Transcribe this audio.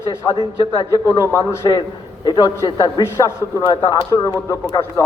স্বাধীন চেতা যে কোনো মানুষের এটা হচ্ছে তার বিশ্বাস শুধু নয়, তার আচরণের মধ্যে প্রকাশিত।